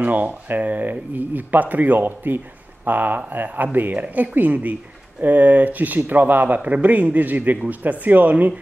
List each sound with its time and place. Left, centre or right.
0.0 s speech: right